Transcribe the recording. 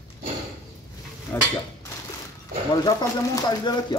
Aqui, ó. Agora já fazer a montagem dele aqui, ó.